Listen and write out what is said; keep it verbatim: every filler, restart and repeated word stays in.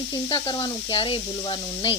ચિંતા કરવાનું ક્યારેય ભૂલવાનું નહીં.